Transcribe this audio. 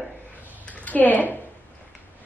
Que